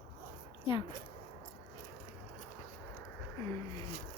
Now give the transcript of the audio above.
Yok.